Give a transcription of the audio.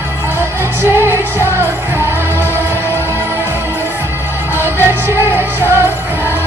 Of the Church of Christ, of the Church of Christ.